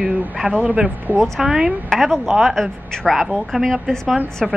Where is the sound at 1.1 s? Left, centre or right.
Right.